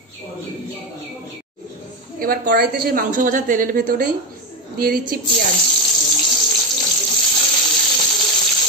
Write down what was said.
এবার কড়াইতে সেই মাংস ভাজা তেলের ভেতরেই দিয়ে দিচ্ছি পেঁয়াজ।